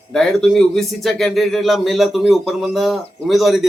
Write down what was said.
Direct तुम्ही ओबीसीच्या कॅन्डिडेटला मेलला तुम्ही ओपनमधनं उमेदवारी.